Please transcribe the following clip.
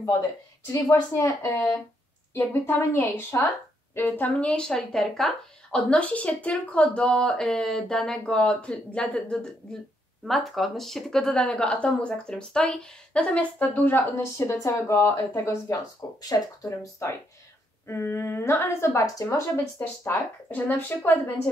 Wody. Czyli właśnie jakby ta mniejsza literka odnosi się tylko do danego, matko, odnosi się tylko do danego atomu, za którym stoi, natomiast ta duża odnosi się do całego tego związku, przed którym stoi. No ale zobaczcie, może być też tak, że na przykład będzie